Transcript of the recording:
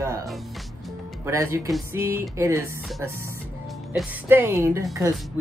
But as you can see, it's stained because